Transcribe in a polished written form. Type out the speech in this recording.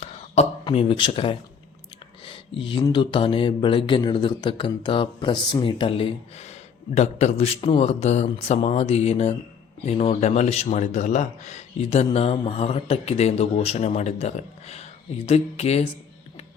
ಆತ್ಮೀಯ ವೀಕ್ಷಕರೇ, ಇಂದು ತಾನೇ ಬೆಳಗ್ಗೆ ನಡೆದಿರ್ತಕ್ಕಂಥ ಪ್ರೆಸ್ ಮೀಟಲ್ಲಿ ಡಾಕ್ಟರ್ ವಿಷ್ಣುವರ್ಧನ್ ಸಮಾಧಿ ಏನೋ ಡೆಮಾಲಿಷ್ ಮಾಡಿದ್ರಲ್ಲ, ಇದನ್ನು ಮಾರಾಟಕ್ಕಿದೆ ಎಂದು ಘೋಷಣೆ ಮಾಡಿದ್ದಾರೆ. ಇದಕ್ಕೆ.